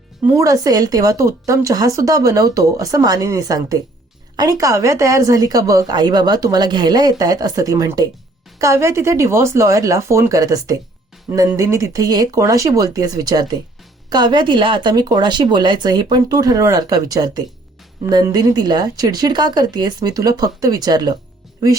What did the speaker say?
Mood असेल तेव्हा तो उत्तम चहा सुद्धा बनवतो असं मानिनी सांगते. आणि काव्या तयार झाली का बघ, आई बाबा तुम्हाला घ्यायला येत आहेत असं ती म्हणते. काव्या तिथे डिव्होर्स लॉयरला फोन करत असते. नंदिनी तिथे येत कोणाशी बोलतीयस विचारते. काव्या तिला आता मी कोणाशी बोलायचं हे पण तू ठरवणार का विचारते. नंदिनी तिला चिडचिड का करतेस, मी तुला फक्त विचारलं.